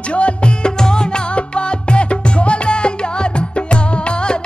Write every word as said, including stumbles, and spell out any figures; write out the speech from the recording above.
झोली रोना पाके खोले यार प्यार।